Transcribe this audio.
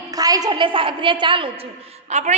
ખાય છે એટલે ક્રિયા ચાલુ છે. આપણે.